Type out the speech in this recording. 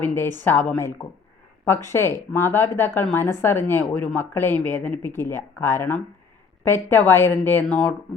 ശാപമേൽക്കും. പക്ഷേ മാതാപിതാക്കൾ മനസ്സറിഞ്ഞ് ഒരു മക്കളെയും വേദനിപ്പിക്കില്ല. കാരണം പെറ്റ വയറിന്റെ.